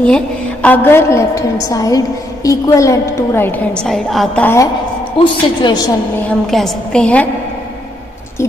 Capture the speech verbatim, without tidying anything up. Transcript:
हैं। अगर left hand side equivalent to right hand side आता है, उस सिचुएशन में हम कह सकते हैं कि।